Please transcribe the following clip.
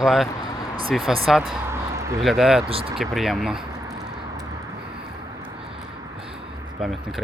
Свій фасад і виглядає дуже таки приємно. Пам'ятник.